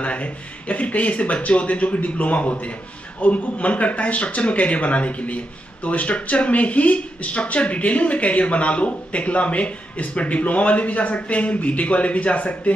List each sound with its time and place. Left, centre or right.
0.0 s speech: left